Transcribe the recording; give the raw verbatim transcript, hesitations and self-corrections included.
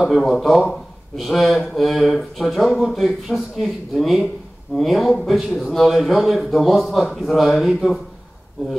Było to, że w przeciągu tych wszystkich dni nie mógł być znaleziony w domostwach Izraelitów.